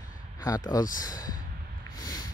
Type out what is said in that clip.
Hát az.